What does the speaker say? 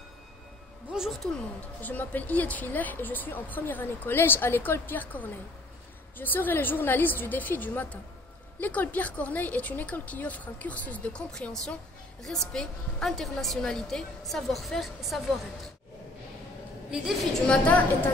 Bonjour tout le monde, je m'appelle Iyad Filah et je suis en première année collège à l'école Pierre Corneille. Je serai le journaliste du défi du matin. L'école Pierre Corneille est une école qui offre un cursus de compréhension, respect, internationalité, savoir-faire et savoir-être. Les défis du matin est un